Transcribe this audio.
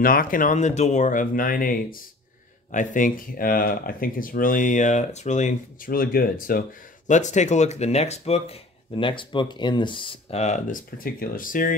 Knocking on the door of 9/8. I think it's really good. So let's take a look at the next book. The next book in this particular series.